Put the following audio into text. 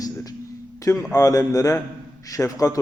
Tüm alemlere şefkat.